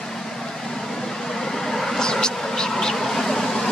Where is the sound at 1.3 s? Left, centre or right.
Centre.